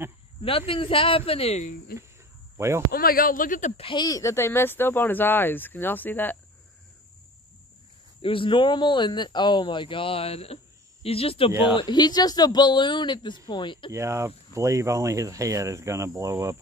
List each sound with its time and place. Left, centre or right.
0.4 s speech: left
2.5 s speech: centre
2.9 s speech: left; by 6.3 s centre
8.2 s speech: left
13.9 s speech: centre